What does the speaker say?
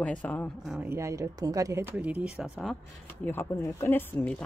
해서 이 아이를 분갈이 해줄 일이 있어서 이 화분을 꺼냈습니다.